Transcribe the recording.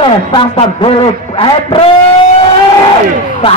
Sang pemilik Henry.